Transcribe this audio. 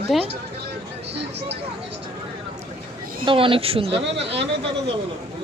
এটা অনেক সুন্দর।